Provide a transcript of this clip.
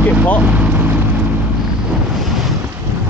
Pot.